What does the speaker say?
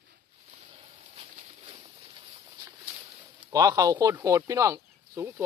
กอเขาโคตรโหดพี่น้อง สูง